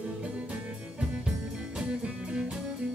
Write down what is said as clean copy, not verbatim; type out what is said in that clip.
(no speech)